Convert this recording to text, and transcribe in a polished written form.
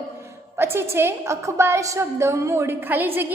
પછી છે અખબાર શબ્દ મૂળ ખાલી જગ્યા.